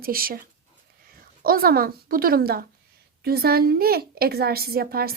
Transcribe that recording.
Ateşi. O zaman bu durumda düzenli egzersiz yaparsanız